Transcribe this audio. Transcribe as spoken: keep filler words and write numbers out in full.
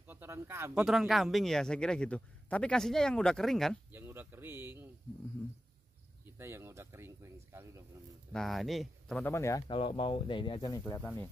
Kotoran kambing. Kotoran kambing ya, saya kira gitu. Tapi kasihnya yang udah kering kan? Yang udah kering. Kita yang udah kering-kering sekali udah benar-benar. Nah, ini teman-teman ya, kalau mau, nah ini aja nih kelihatan nih.